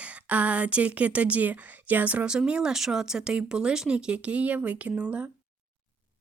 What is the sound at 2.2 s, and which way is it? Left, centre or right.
Speech, centre.